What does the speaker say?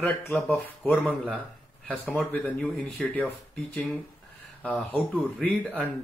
Rotaract Club of Koramangala has come out with a new initiative of teaching how to read and